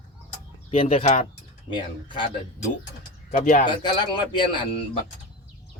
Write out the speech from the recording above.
เปลี่ยนแต่ขาด แม่นคาดดุ กับยาง ก็กำลังมาเปลี่ยนอันบัก